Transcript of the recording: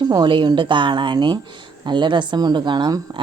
പോലെയുണ്ട് കാണാൻ, നല്ല രസമുണ്ട് കാണാൻ.